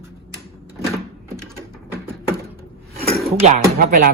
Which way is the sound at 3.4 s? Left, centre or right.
Right.